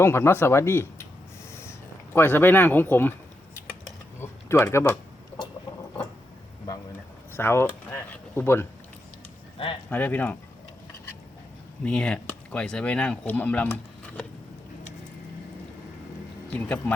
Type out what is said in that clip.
ต้องผัดมาสวัสดี ก้อยสะใบนางของผม จวดก็บอก บังเลยเนี่ย สาว อุบล มาเด้อพี่น้อง นี่ฮะก้อยสะใบนางขมอำลำ กินกับ